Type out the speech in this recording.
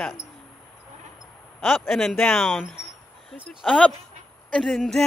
Up and then down. Up and then down.